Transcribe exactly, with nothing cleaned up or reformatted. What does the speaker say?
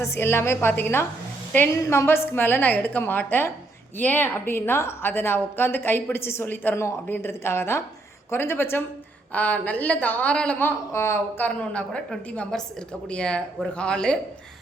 எல்லாமே பார்த்தீங்கன்னா டென் மெம்பர்ஸ்க்கு மேலே நான் எடுக்க மாட்டேன். ஏன் அப்படின்னா அதை நான் உட்காந்து கைப்பிடிச்சு சொல்லித்தரணும் அப்படின்றதுக்காக தான். குறைஞ்சபட்சம் நல்ல தாராளமாக உட்காரணுன்னா கூட டுவெண்ட்டி மெம்பர்ஸ் இருக்கக்கூடிய ஒரு ஹாலு.